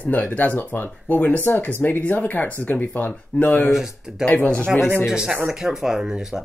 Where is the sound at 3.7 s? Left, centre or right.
Centre.